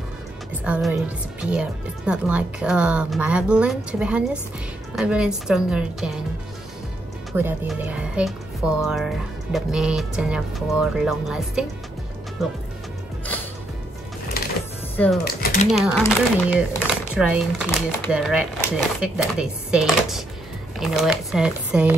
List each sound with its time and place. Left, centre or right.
0.5 s speech: centre
7.3 s speech: centre
15.2 s typewriter: left
15.7 s speech: centre